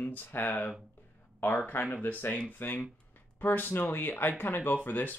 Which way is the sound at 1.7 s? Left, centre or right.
Left.